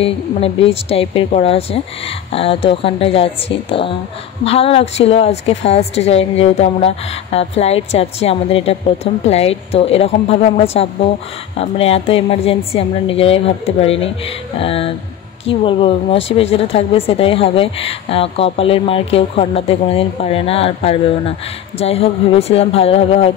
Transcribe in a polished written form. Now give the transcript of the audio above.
মানে ব্রিজ টাইপের করা আছে, তো ওখানটায় যাচ্ছি। তো ভালো লাগছিলো আজকে ফার্স্ট টাইম, যেহেতু আমরা ফ্লাইট চাপছি, আমাদের এটা প্রথম ফ্লাইট। তো এরকমভাবে আমরা চাপবো, মানে এত এমার্জেন্সি আমরা নিজেরাই ভাবতে পারিনি। কি বলবো, নসিবে যেটা থাকবে সেটাই হবে। কপালের মার কেউ খণ্ডাতে কোনোদিন পারে না, আর পারবেও না। যাই হোক, ভেবেছিলাম ভালোভাবে হয়তো।